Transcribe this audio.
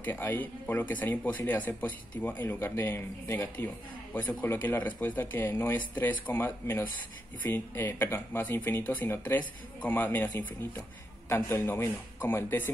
Ahí, por lo que sería imposible hacer positivo en lugar de negativo. Por eso coloqué la respuesta que no es 3, menos más infinito, sino 3, menos infinito. Tanto el noveno como el décimo.